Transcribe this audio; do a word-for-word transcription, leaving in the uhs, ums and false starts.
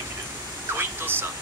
きる。ポイントさん。